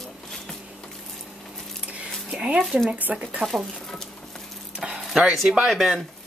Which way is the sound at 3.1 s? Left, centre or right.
Right.